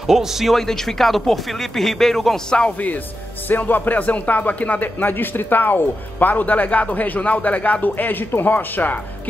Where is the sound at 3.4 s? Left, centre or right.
Left.